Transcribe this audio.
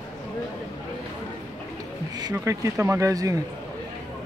Еще какие-то магазины.